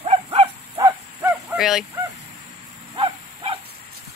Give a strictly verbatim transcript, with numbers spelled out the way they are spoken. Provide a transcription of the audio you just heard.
Really?